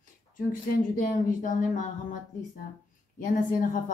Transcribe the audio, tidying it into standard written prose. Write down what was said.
Chunki sen judayam vijdonli, marhamatlisan. Yana seni xafa.